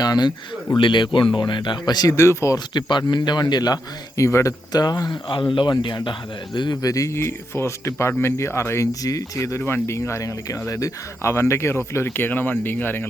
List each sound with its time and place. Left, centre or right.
0.0 s speech: left
0.8 s speech: left
1.4 s speech: left
1.9 s speech: left
2.1 s speech: left
3.1 s speech: left
4.2 s speech: left
4.7 s speech: left
5.3 s speech: left
5.7 s speech: left
6.8 s speech: left
9.6 s speech: left